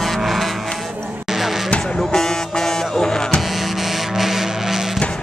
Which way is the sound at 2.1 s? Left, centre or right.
Centre.